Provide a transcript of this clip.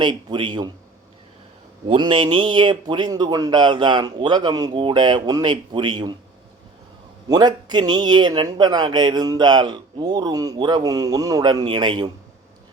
புரியும். உன்னை நீயே புரிந்து கொண்டால்தான் உலகம் கூட உன்னை புரியும். உனக்கு நீயே நண்பனாக இருந்தால் ஊரும் உறவும் உன்னுடன் இணையும்.